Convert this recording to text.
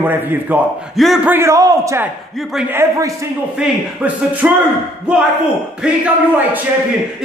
Whatever you've got. You bring it all, Chad. You bring every single thing. But the true, rightful PWA champion.